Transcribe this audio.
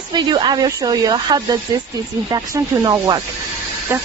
This video I will show you how does this disinfection tunnel work. The